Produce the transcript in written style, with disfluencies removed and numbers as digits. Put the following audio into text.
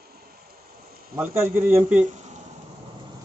Malkajgiri MP.